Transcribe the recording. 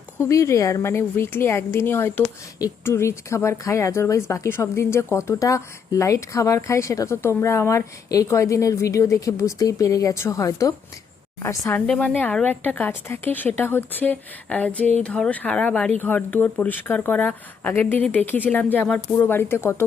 খুবই রেয়ার, মানে উইকলি একদিনই হয়তো একটু রিচ খাবার খাই, আদারওয়াইজ বাকি সব দিন যে কতটা লাইট খাবার খাই সেটা তো তোমরা আমার এই কয়দিনের ভিডিও দেখে বুঝতেই পেরে গেছো হয়তো। আর সানডে মানে আরও একটা কাজ থাকে, সেটা হচ্ছে যে এই ধরো সারা বাড়ি ঘর দুয়ার পরিষ্কার করা। আগের দিনই দেখিয়েছিলাম যে আমার পুরো বাড়িতে কত